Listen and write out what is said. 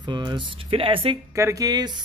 First, फिर ऐसे करके।